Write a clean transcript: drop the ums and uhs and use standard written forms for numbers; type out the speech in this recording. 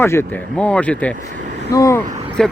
Можете, можете. Ну, це.